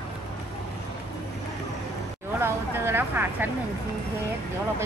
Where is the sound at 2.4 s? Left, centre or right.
Centre.